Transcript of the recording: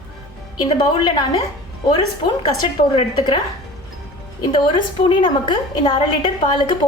இந்த பவுலில் நான் ஒரு spoon custard powder எடுத்துக்கிறேன். இந்த ஒரு ஸ்பூனே நமக்கு இந்த 1/2 லிட்டர் பாலுக்கு.